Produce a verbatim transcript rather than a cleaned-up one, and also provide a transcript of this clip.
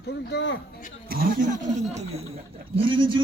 그러니까 가게를 뚫는 땅이에요. 우리는 지금.